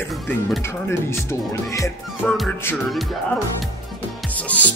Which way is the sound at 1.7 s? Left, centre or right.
Centre.